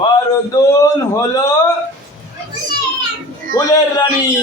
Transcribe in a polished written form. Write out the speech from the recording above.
ওয়ারদুন হলো ফুলের রানী।